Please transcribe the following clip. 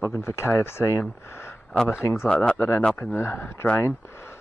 Looking for KFC and other things like that that end up in the drain.